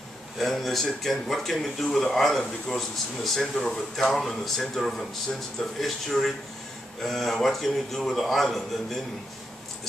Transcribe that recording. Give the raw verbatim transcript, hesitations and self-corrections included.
And they said, can, what can we do with the island? Because it's in the center of a town, in the center of a sensitive estuary. Uh, what can we do with the island? And then